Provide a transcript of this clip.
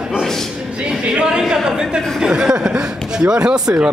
言われんかったら絶対続ける。言われますよ。